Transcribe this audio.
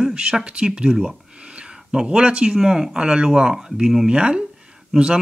Chaque type de loi. Donc, relativement à la loi binomiale, nous allons